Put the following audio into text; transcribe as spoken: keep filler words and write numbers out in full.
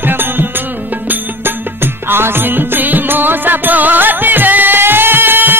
ఆశించి మోసపోతివే.